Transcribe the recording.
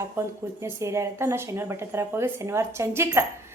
ಹಾಕೊಂಡು ಕೂತ್ನಿ ಸೀರೆ ಆಗತ್ತ. ನಾ ಶನಿವಾರ ಬಟ್ಟೆ ತರಕ್ಕೆ ಹೋಗಿ ಶನಿವಾರ ಸಂಜಿಕ.